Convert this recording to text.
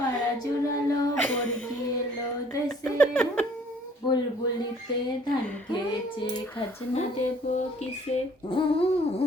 পাড়া জুড়ালো, বর্গি এলো দেশে, বুলবুলিতে ধান খেয়েছে, খাজনা দেব কিসে?